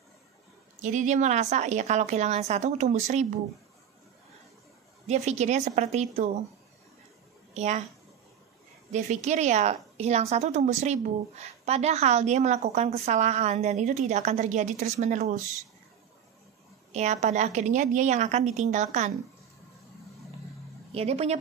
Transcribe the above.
Jadi dia merasa ya kalau kehilangan satu tumbuh seribu. Dia pikirnya seperti itu. Ya. Dia pikir ya hilang satu tumbuh seribu. Padahal dia melakukan kesalahan dan itu tidak akan terjadi terus-menerus. Ya, pada akhirnya dia yang akan ditinggalkan. Ya, dia punya